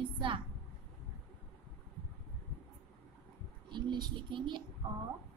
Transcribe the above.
सा। इंग्लिश लिखेंगे अ।